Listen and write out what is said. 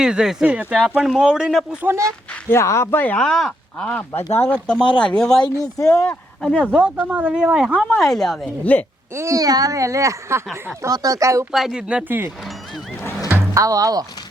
જઈશું. એ તે પણ મોવડીને પૂછો ને. એ હા ભાઈ હા, આ બજાર જ તમારા વેવાયની છે અને જો તમારા વેવાય હામાં હાલ્યા આવે લે. એ આવે લે, તો તો કઈ ઉપાધિ જ નથી. આવો આવો.